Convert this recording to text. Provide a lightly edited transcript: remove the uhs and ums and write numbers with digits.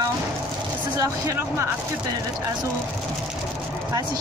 Das ist auch hier nochmal abgebildet. Also weiß ich.